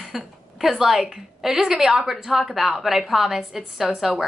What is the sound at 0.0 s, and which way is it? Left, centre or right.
A woman's voice, centre.